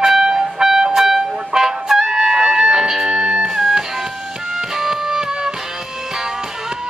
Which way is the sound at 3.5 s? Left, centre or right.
Centre.